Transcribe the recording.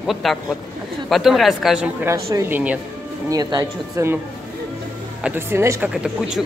Вот так вот. Потом расскажем, хорошо или нет. Нет, а что цену? А то все, знаешь, как это, кучу.